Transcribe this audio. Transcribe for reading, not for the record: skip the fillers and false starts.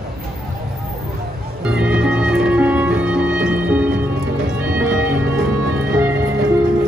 (no speech)